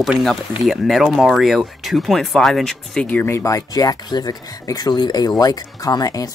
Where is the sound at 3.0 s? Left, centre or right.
Left.